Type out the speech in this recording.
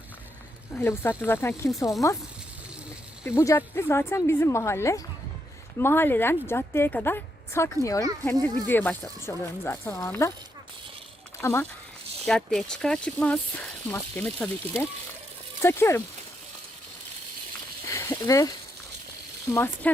Hele bu saatte zaten kimse olmaz. Bu cadde zaten bizim mahalle. Mahalleden caddeye kadar takmıyorum. Hem de videoya başlatmış oluyorum zaten o anda. Ama caddeye çıkar çıkmaz maskemi tabii ki de takıyorum. Ve maskem